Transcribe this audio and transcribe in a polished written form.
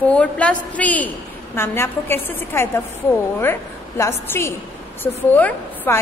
4 plus 3. Ma'am ने आपको कैसे सिखाया था? 4 plus 3. So 4, 5.